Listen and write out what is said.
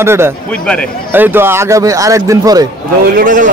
এটা? বুধবারে। এই তো আগামী আর একদিন পরে।